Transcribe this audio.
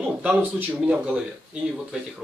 Ну, в данном случае у меня в голове и вот в этих руках.